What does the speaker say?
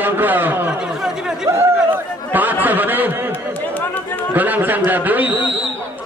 अङ्क 5 छ भने गोलाङ स्याङ्जा 2।